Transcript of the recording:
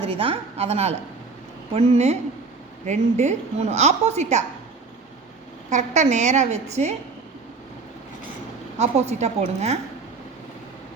தான். அதனால் 1 2 3 ஆப்போசிட்டாக கரெக்டாக நேராக வச்சு ஆப்போசிட்டாக போடுங்க.